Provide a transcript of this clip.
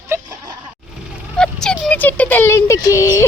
వచ్చింది చిట్టి తల్లి ఇంటికి.